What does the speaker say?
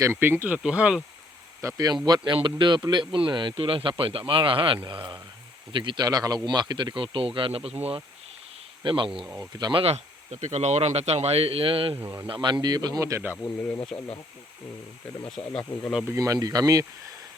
Camping tu satu hal. Tapi yang buat yang benda pelik pun, itulah siapa yang tak marah kan. Macam kita lah, kalau rumah kita dikotorkan apa semua, memang oh, kita marah. Tapi kalau orang datang baik ya, nak mandi apa semua, tiada pun ada masalah. Tiada masalah pun kalau pergi mandi. Kami.